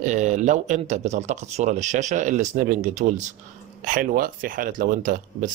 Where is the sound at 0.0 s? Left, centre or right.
Right.